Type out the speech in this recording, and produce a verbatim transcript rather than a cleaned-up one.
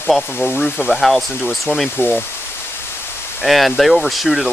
Off of a roof of a house into a swimming pool, and they overshoot it a